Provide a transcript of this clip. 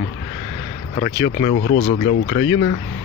Ракетная угроза для Украины.